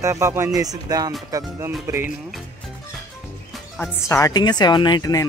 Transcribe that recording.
బాగా పనిచేసిద్దా, అంత పెద్ద ఉంది బ్రెయిన్. అది స్టార్టింగ్ 799.